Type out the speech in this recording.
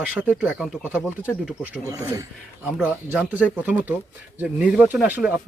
তার সাথে একটু একান্ত কথা বলতে চাই, দুটো প্রশ্ন করতে চাই। আমরা জানতে চাই প্রথমত যে নির্বাচনে আসলে।